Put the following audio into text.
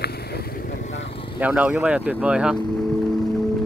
Đèo đầu như vậy là tuyệt vời ha.